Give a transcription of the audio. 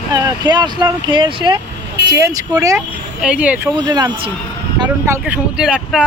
খেয়ে আসলাম, খেয়ে এসে চেঞ্জ করে এই যে সমুদ্রে নামছি, কারণ কালকে সমুদ্রের একটা।